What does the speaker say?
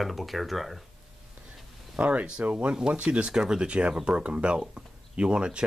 Dependable Care dryer. Alright, so once you discover that you have a broken belt, you want to check.